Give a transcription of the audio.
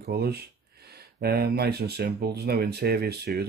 Colours. Nice and simple. There's no interiors to